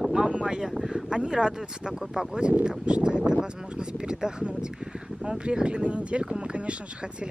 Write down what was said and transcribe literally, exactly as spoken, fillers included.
Мама моя. Они радуются такой погоде, потому что это возможность передохнуть. А мы приехали на недельку, мы, конечно же, хотели.